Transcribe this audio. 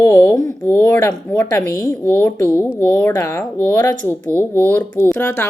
ఓం, ఓటమి, ఓటు, ఓడ, ఓరచూపు, ఓర్పు. తర్వాత.